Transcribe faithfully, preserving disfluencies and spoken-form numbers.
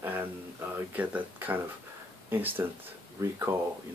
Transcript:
and uh, get that kind of instant recall, you